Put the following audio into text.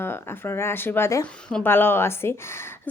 আপনারার আশীর্বাদে ভালো আছি।